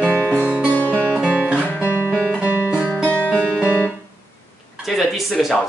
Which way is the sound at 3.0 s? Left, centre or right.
Left.